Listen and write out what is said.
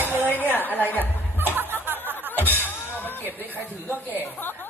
เลยเนี่ย อะไรเนี่ย เอามาเก็บได้ใครถือก็แก่